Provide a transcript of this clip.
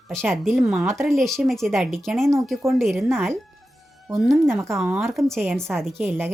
പക്ഷെ അതിൽ മാത്രം ലക്ഷ്യം വെച്ച് ഇത് അടിക്കണേ നോക്കിക്കൊണ്ടിരുന്നാൽ ഒന്നും നമുക്ക് ആർക്കും ചെയ്യാൻ സാധിക്കുകയില്ല.